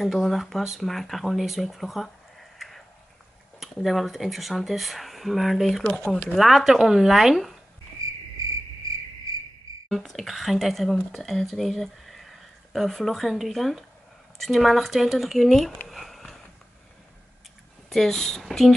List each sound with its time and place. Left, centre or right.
0.0 s speech: centre
2.6 s a sound: centre
3.5 s speech: centre
8.0 s cricket: right
9.8 s speech: centre
15.9 s sniff: centre
17.8 s a woman's voice: centre